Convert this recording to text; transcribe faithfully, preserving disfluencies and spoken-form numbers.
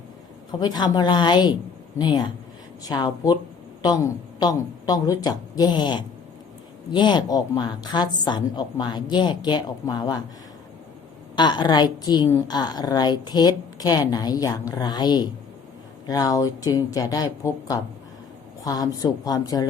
เขาไปทำอะไร เนี่ย ชาวพุทธต้องต้องต้องรู้จักแยก แยกออกมาคัดสรรออกมาแยกแยะออกมาว่า อะไรจริงอะไรเท็จแค่ไหนอย่างไร เราจึงจะได้พบกับความสุขความเจริญ